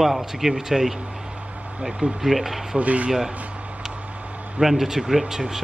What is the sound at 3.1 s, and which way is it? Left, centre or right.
Speech, centre.